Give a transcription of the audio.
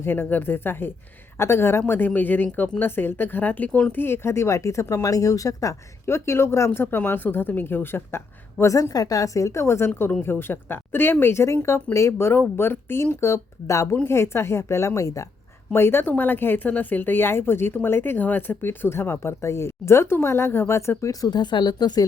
घेणं गरजेचं आहे. आता घरामध्ये मेजरिंग कप नसेल तर घरातली कोणतीही एखादी वाटीचं प्रमाण घेऊ शकता किंवा किलोग्रामचं प्रमाणसुद्धा तुम्ही घेऊ शकता. वजन काटा असेल तर वजन करून घेऊ शकता. तर या मेजरिंग कपने बरोबर 3 कप दाबून घ्यायचा आहे आपल्याला मैदा. मैदा तुम्हाला घ्यायचं नसेल तर याऐवजी तुम्हाला इथे गव्हाचं पीठसुद्धा वापरता येईल. जर तुम्हाला गव्हाचं पीठसुद्धा चालत नसेल.